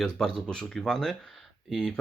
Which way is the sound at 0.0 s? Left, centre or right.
Centre.